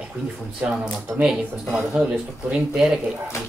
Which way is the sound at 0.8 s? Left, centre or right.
Centre.